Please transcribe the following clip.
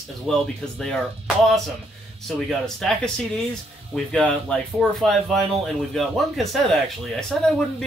As well, because they are awesome. So we got a stack of CDs, we've got like 4 or 5 vinyl, and we've got one cassette actually. I said I wouldn't be